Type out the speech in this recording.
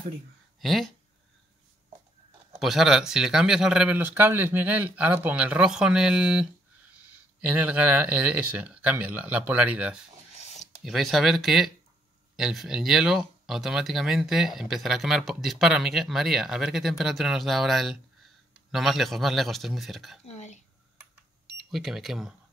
Frío. ¿Eh? Pues ahora, si le cambias al revés los cables, Miguel, ahora pon el rojo en el ese, cambia la polaridad. Y vais a ver que el hielo automáticamente empezará a quemar. Dispara, Miguel, María, a ver qué temperatura nos da ahora el... No, más lejos, más lejos, esto es muy cerca. Ah, vale. Uy, que me quemo.